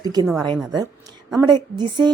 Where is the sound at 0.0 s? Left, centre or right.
Centre.